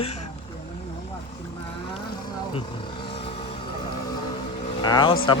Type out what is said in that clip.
เอาสำ